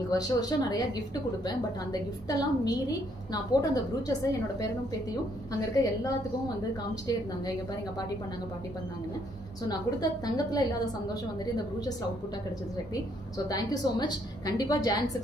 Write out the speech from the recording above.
வருஷம் வருஷம் நிறைய கிஃப்ட் கொடுப்பேன். பட் அந்த கிஃப்டெல்லாம் மீறி நான் போட்ட அந்த ப்ரூச்சஸை என்னோட பேரனும் பேத்தியும் அங்கே இருக்க எல்லாத்துக்கும் வந்து காமிச்சிட்டே இருந்தாங்க. இங்கே பாரு, எங்கள் பாட்டி பண்ணாங்க, பாட்டி பண்ணாங்கன்னு. ஸோ நான் கொடுத்த தங்கத்தில் இல்லாத சந்தோஷம் வந்துட்டு இந்த ப்ரூச்சஸில் அவுட்புட்டாக கிடைச்சது சக்தி. So thank you so much. கண்டிப்பாக Jan 6.